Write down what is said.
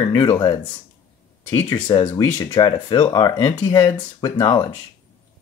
Noodleheads. Teacher says we should try to fill our empty heads with knowledge.